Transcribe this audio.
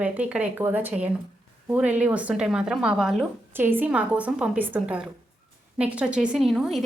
అయితే ఇక్కడ ఎక్కువగా చేయను. ఊరు వెళ్ళి వస్తుంటే మాత్రం మా వాళ్ళు చేసి మా కోసం పంపిస్తుంటారు. నెక్స్ట్ వచ్చేసి నేను ఇది.